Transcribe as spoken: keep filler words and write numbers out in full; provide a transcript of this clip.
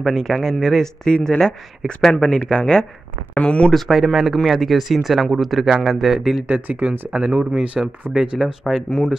பண்ணியிருக்காங்க. நிறைய சீன்ஸ் எல்லாம் எக்ஸ்பேண்ட் பண்ணியிருக்காங்க. நம்ம மூணு ஸ்பைடர்மேனுக்குமே அதிக சீன்ஸ் எல்லாம் கொடுத்துருக்காங்க. அந்த டெலிட்டட் சீக்வன்ஸ் அந்த நூறு நிமிஷம் ஃபுட்டேஜில் ஸ்பை மூணு.